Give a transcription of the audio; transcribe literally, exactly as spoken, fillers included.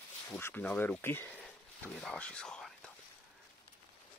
Furt špinavé ruky. Tu je další schovaný.